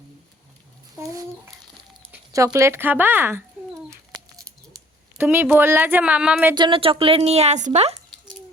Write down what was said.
Chocolate খাবা? তুমি বললা যে মামামের জন্য চকলেট নিয়ে আসবা।